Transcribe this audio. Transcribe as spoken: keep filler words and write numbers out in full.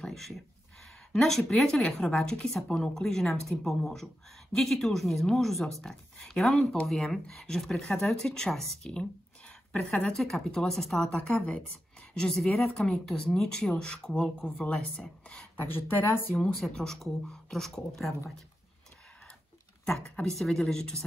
Rýchlejšie. Naši priatelia chrobáčiky sa ponúkli, že nám s tým pomôžu. Deti tu už dnes môžu zostať. Ja vám len poviem, že v predchádzajúcej časti, v predchádzajúcej kapitole sa stala taká vec, že zvieratkám niekto zničil škôlku v lese. Takže teraz ju musia trošku, trošku opravovať. Tak, aby ste vedeli, že čo sa